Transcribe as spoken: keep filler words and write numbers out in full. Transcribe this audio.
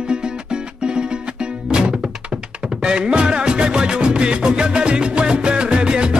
En Maracaibo hay un tipo que al delincuente revienta.